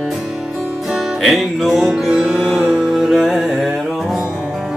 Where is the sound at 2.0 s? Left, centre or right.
Centre.